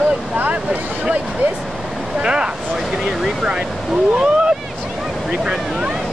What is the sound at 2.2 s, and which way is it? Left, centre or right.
Speech, centre.